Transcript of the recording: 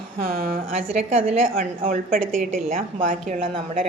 അജ്രക്ക് അതിൽ ഉൾപ്പെടുത്തിയിട്ടില്ല. ബാക്കിയുള്ള നമ്മുടെ